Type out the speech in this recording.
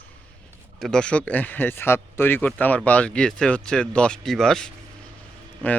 তো দর্শক, এই ছাদ তৈরি করতে আমার বাঁশ গিয়েছে হচ্ছে 10টি বাঁশ।